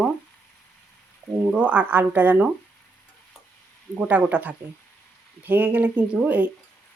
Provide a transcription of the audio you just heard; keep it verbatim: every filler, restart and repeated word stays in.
কুমড়ো আর আলুটা যেন গোটা গোটা থাকে, ভেঙে গেলে কিন্তু এই।